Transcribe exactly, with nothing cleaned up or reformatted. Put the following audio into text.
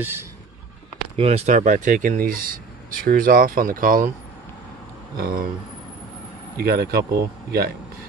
You wanna start by taking these screws off on the column. Um, you got a couple, you got